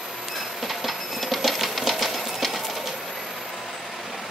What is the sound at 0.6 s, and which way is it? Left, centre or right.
Train, centre.